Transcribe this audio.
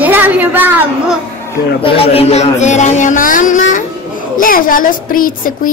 Mangerà mio babbo, quella che mangerà mia mamma. Lei ha già lo spritz qui.